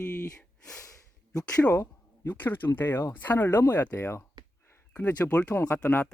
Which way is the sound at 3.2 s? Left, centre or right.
Left.